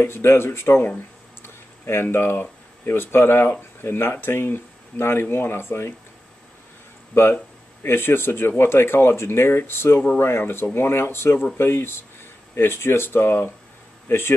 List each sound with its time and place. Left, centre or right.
0.0 s speech: left
1.4 s a sound: left
2.8 s speech: left
7.8 s speech: left